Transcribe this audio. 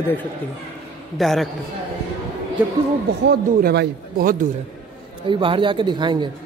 देख सकते हैं डायरेक्ट, जबकि वो बहुत दूर है भाई, बहुत दूर है। अभी बाहर जाके दिखाएंगे।